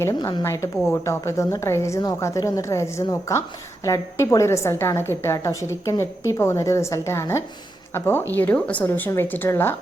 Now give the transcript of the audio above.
നന്നായിട്ട് പോകും കേട്ടോ. അപ്പോൾ ഇതൊന്ന് ട്രൈ ചെയ്ത് നോക്കാത്തവരൊന്ന് ട്രൈ ചെയ്ത് നോക്കാം. നല്ല അടിപൊളി റിസൾട്ടാണ് കിട്ടുക കേട്ടോ. ശരിക്കും ഞെട്ടി പോകുന്നൊരു റിസൾട്ടാണ്. അപ്പോൾ ഈ ഒരു സൊല്യൂഷൻ വെച്ചിട്ടുള്ള